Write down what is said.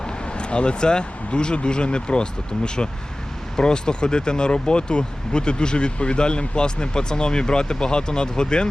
Але це дуже-дуже непросто, тому що просто ходити на роботу, бути дуже відповідальним, класним пацаном і брати багато надгодин.